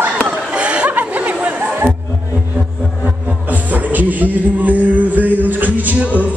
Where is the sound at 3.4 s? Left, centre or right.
Right.